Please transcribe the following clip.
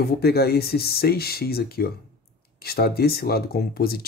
Eu vou pegar esse 6x aqui, ó, que está desse lado como positivo.